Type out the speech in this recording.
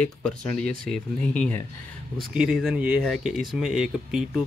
1% ये सेफ़ नहीं है। उसकी रीज़न ये है कि इसमें एक P2